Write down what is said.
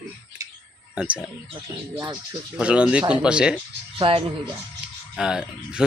আচ্ছা। আর ফসলান্দি কোন পাশে? সয়ানি হয়ে যায়।